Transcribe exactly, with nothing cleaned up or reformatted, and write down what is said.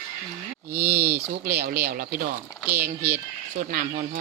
นี่สุกแล้วแล้วล่ะพี่น้องแกงเห็ดสดน้ำฮ้อนๆ